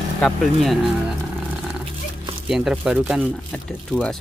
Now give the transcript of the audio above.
Kabelnya yang terbaru kan ada dua.